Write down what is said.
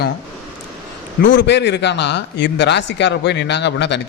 100 பேர் இருக்கான்னா இந்த ராசிக்காரர் போய் நின்னாங்க அப்படின்னா தனி.